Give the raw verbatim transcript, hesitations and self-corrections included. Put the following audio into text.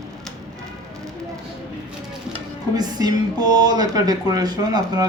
খুবই সিম্পল একটা ডেকোরেশন আপনারা।